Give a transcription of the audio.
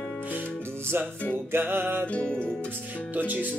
dos afogados. Tô te